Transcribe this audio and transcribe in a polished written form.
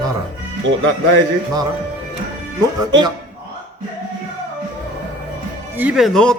나라. 어, 나야지. 나라. 너, 야. 입에 넣.